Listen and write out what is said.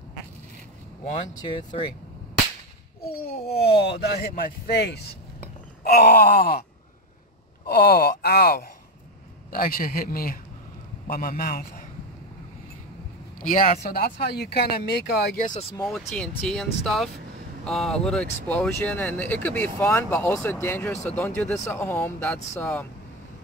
1, 2, 3. Oh, that hit my face. Oh, oh, ow. That actually hit me by my mouth. Yeah, so that's how you kind of make, I guess, a small TNT and stuff. A little explosion, and it could be fun, but also dangerous, so don't do this at home. That's